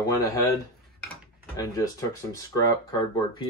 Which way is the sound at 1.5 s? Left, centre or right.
Centre.